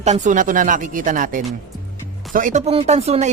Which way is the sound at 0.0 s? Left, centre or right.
Centre.